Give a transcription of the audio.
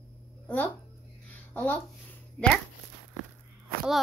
Hello? Hello? There? Hello?